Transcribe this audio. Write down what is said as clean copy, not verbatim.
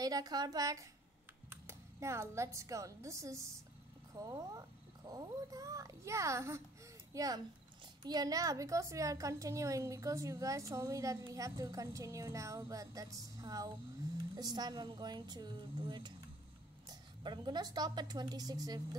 Data card back. Now let's go. This is Coda? Yeah. Yeah, now because we are continuing, because you guys told me that we have to continue now, but that's how this time I'm going to do it. But I'm gonna stop at 26 if